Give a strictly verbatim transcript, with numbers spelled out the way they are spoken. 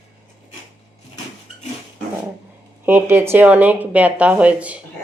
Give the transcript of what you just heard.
হেঁটেছে, অনেক ব্যথা হয়েছে।